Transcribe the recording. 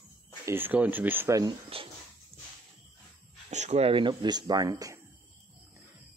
Is going to be spent squaring up this bank.